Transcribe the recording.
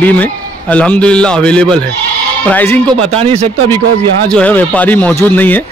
में अल्हम्दुलिल्लाह अवेलेबल है। प्राइसिंग को बता नहीं सकता because यहाँ जो है व्यापारी मौजूद नहीं है।